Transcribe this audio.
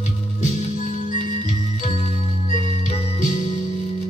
(no speech)